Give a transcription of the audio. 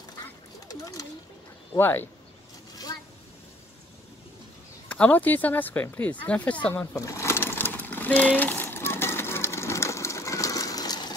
Why? I want to eat some ice cream, please. Go and fetch someone for me. Please.